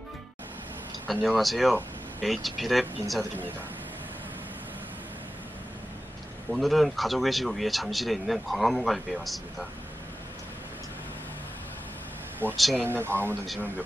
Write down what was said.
안녕하세요. HP랩 인사드립니다. 오늘은 가족 외식을 위해 잠실에 있는 광화문갈비에 왔습니다. 5층에 있는 광화문 등심은 몇